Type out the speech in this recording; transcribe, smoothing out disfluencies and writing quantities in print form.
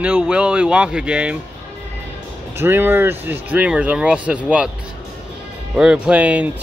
New Willy Wonka game. Dreamers is Dreamers, and Ross says what? We're playing.